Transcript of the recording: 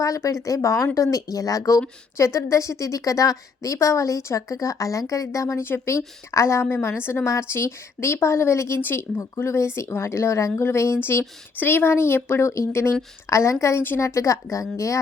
పెడితే బాగుంటుంది, ఎలాగో చతుర్దశి తిథి కదా, దీపావళి చక్కగా అలంకరిద్దామని చెప్పి అలా ఆమె మనసును మార్చి దీపాలు వెలిగించి ముగ్గులు వేసి వాటిలో రంగులు వేయించి శ్రీవాణి ఎప్పుడు ఇంటిని అలంకరించినట్లుగా గంగే.